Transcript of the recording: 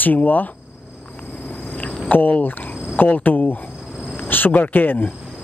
Ching ua, kawltu, sugarcane.